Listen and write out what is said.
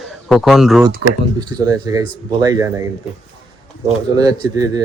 কখন রোদ কখন বৃষ্টি চলে আসে গাইস বলাই যায় না কিন্তু। তো চলে যাচ্ছি ধীরে ধীরে।